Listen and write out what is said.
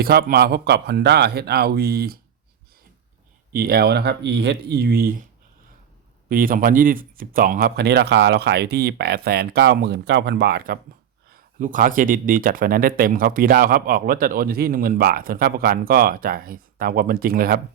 ครับมาพบกับ Honda HR-V EL นะครับ eHEV ปี 2022 ครับ คันนี้ราคาเราขายอยู่ที่ 899,000 บาทครับ ลูกค้าเครดิตดีจัดไฟแนนซ์ได้เต็มครับ ฟรีดาวน์ครับ ออกรถจัดโอนอยู่ที่ 10,000 บาท ส่วนค่าประกันก็จ่ายตามความเป็นจริงเลยครับ